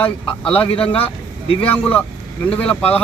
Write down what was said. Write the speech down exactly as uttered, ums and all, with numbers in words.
అలా విధంగా దివ్యాంగుల రెండు వేల పదహారు.